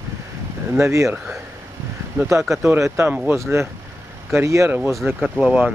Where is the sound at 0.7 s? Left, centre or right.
Right.